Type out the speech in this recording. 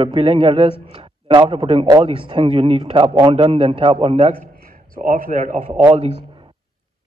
Billing address. Then after putting all these things, you need to tap on done, then tap on next. So after that, after all these